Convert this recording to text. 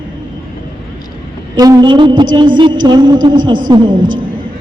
এই নরপিশাচদের চরমতম শাস্তি হওয়া উচিত।